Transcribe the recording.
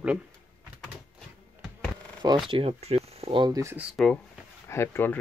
First you have to remove all this screw. I have to already.